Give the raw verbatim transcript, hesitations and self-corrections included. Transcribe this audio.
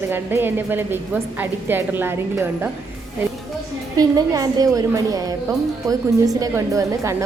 കണ്ട് എന്നെ പോലെ big boss addict ആയിട്ടുള്ള ആരെങ്കിലും ഉണ്ടോ? പിന്നെ ഞാൻ ദേ ഒരു മണിയായപ്പം പോയി കുഞ്ഞൂസിനെ കൊണ്ടുവന്ന് കണ്ണ.